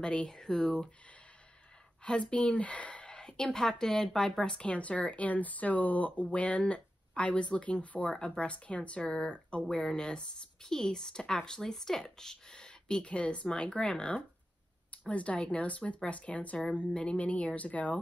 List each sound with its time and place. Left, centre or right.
0.0 s speech: left
2.0 s speech: left
4.6 s speech: left
9.0 s speech: centre; by 17.9 s left